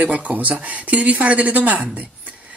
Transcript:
Qualcosa, ti devi fare delle domande.